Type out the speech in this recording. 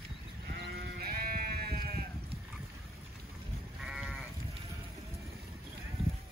(no speech)